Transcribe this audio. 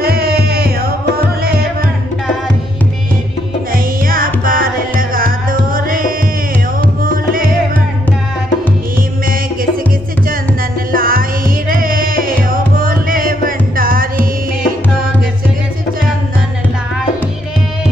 रे ओ भोले भंडारी, मेरी नैया पार लगा दो रे ओ भोले भंडारी। मैं घिस घिस चंदन लाई रे ओ भोले भंडारी, मैं तो घिस घिस चंदन लाई रे।